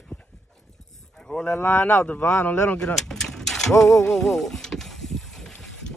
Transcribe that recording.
Hold that line out, Devon. Don't let him get up. Whoa, whoa, whoa, whoa.